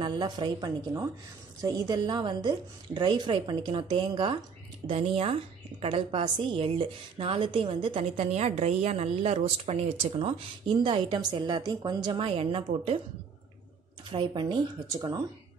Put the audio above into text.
நல்லா ஃப்ரை பண்ணிக்கணும். ஸோ இதெல்லாம் வந்து ட்ரை ஃப்ரை பண்ணிக்கணும். தேங்காய், தனியா, கடல் பாசி, எள்ளு நாலுத்தையும் வந்து தனித்தனியாக ட்ரையாக நல்லா ரோஸ்ட் பண்ணி வச்சுக்கணும். இந்த ஐட்டம்ஸ் எல்லாத்தையும் கொஞ்சமாக எண்ணெய் போட்டு ஃப்ரை பண்ணி வச்சுக்கணும்.